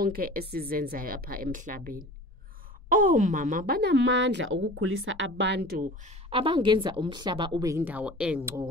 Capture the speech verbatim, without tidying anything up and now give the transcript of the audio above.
Zonke esizenzayo apha emhlabeni. Oomama banamandla okukhulisa abantu abangenza umhlaba ube yindawo engcono.